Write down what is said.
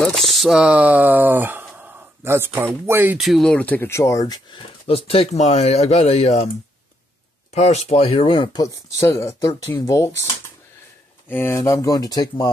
That's probably way too low to take a charge. Let's take my, I got a power supply here. We're going to set it at 13 volts, and I'm going to take my